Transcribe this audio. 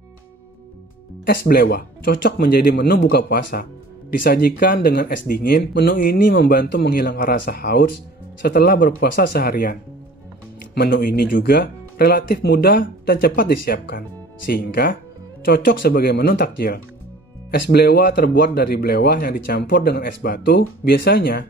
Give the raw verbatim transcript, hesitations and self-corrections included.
Es blewah cocok menjadi menu buka puasa. Disajikan dengan es dingin, menu ini membantu menghilangkan rasa haus setelah berpuasa seharian. Menu ini juga relatif mudah dan cepat disiapkan, sehingga cocok sebagai menu takjil. Es blewah terbuat dari blewah yang dicampur dengan es batu, biasanya.